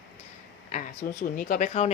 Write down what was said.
00 นี้ก็ไปเข้าแน